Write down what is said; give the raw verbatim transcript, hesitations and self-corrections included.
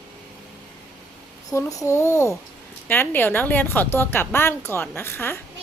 คุณครู งั้นเดี๋ยวนักเรียนขอตัวกลับบ้านก่อนนะคะ